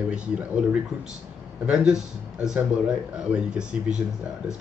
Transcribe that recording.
Where he like all the recruits, Avengers Assemble, right? Where you can see Vision. That's.